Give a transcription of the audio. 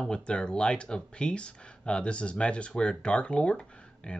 With their Light of Peace. This is Magic Square Darklord, and